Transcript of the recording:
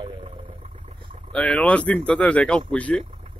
No les tinc totes, eh, cal fugir.